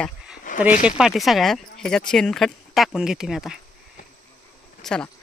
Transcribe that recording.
तर एक एक पाटी सगळ्या ह्याच्यात शेणखत टाकून घेते मी आता. चला.